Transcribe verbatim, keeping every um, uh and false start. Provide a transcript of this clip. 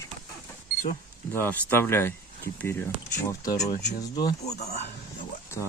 Все? Да, вставляй теперь во второе гнездо. Вот она. Давай. Так.